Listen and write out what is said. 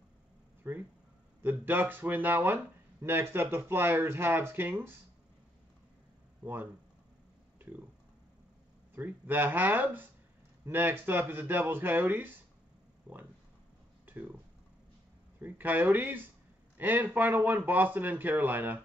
3. The Ducks win that one. Next up, the Flyers, Habs, Kings. 1, 2, 3. The Habs. Next up is the Devils, Coyotes. 1, 2, 3. Coyotes. And final one, Boston and Carolina.